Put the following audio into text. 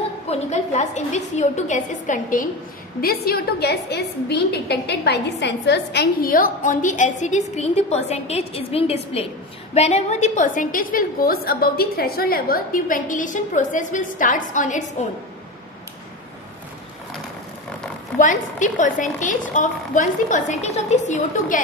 Conical flask in which CO2 gas is contained. This CO2 gas is being detected by the sensors, and here on the LCD screen the percentage is being displayed. Whenever the percentage will goes above the threshold level, the ventilation process will start on its own. Once the percentage of the CO2 gas